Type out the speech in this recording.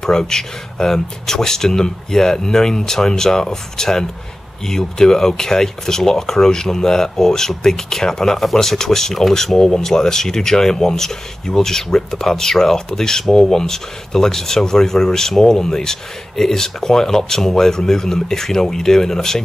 Approach. Twisting them, yeah, 9 times out of 10 you'll do it okay if there's a lot of corrosion on there or it's a big cap. And when I say twisting, only small ones like this. You do giant ones, you will just rip the pad straight off, but these small ones, the legs are so very, very, very small on these, it is quite an optimal way of removing them if you know what you're doing. And I've seen